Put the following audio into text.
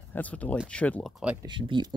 That's what the light should look like. They should be